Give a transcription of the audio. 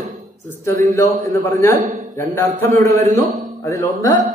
Sister in law എന്ന് പറഞ്ഞാൽ രണ്ടർത്ഥം ഇവിടെ വരുന്നു. അതിലൊന്ന്